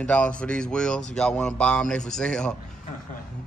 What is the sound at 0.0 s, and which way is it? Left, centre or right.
Speech, centre.